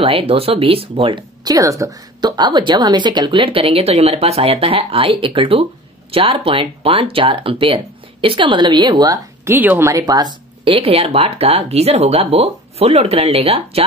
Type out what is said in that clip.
Bye 220 volt. ठीक है दोस्तों, तो अब जब हम इसे कैलकुलेट करेंगे तो हमारे पास आ जाता है I equal to 4.54 ampere. इसका मतलब ये हुआ कि जो हमारे पास 1000 वाट का गीजर होगा वो full load current लेगा।